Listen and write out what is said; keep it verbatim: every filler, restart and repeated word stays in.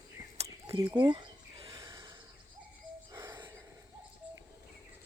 그리고.